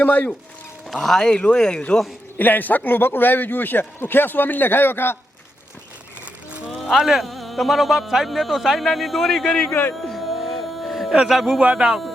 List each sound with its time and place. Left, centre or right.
0.0 s speech: left
1.0 s speech: centre
2.4 s speech: left
6.9 s speech: centre
10.1 s music: centre
11.3 s speech: centre
11.6 s speech: centre